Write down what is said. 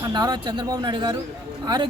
నారా చంద్రబాబు నాయుడు గారు. ఆరోగ్య.